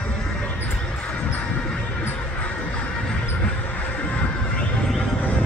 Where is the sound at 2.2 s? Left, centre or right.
Left.